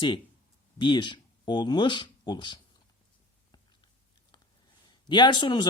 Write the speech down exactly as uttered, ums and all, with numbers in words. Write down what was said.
bir olmuş olur. Diğer sorumuza.